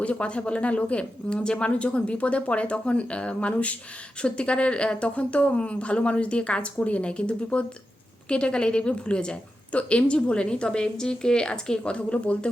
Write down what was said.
ওই যে কথায় বলে না লোকে, যে মানুষ যখন বিপদে পড়ে তখন মানুষ সত্যিকারের তখন তো ভালো মানুষ দিয়ে কাজ করিয়ে নেয়, কিন্তু বিপদ কেটে গেলেই দেখবে ভুলে যায়। তো এমজি ভোলেনি, তবে এমজিকে আজকে এই কথাগুলো বলতে।